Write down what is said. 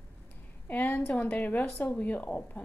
And on the reversal we open.